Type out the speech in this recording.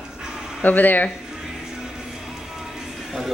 Over there.